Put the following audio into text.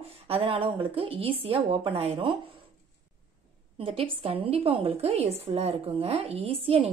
அதனால் உங்களுக்கு ஈஸியாக ஓப்பன் ஆயிரும். இந்த டிப்ஸ் கண்டிப்பாக உங்களுக்கு யூஸ்ஃபுல்லாக இருக்குங்க. ஈஸியாக நீங்கள்.